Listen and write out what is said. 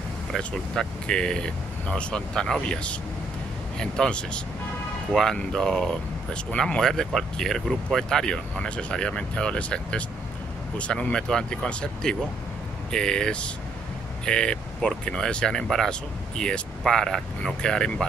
Resulta que no son tan obvias. Entonces, cuando pues, una mujer de cualquier grupo etario, no necesariamente adolescentes, usan un método anticonceptivo, es porque no desean embarazo y es para no quedar embarazada.